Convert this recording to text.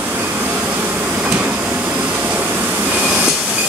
(no speech)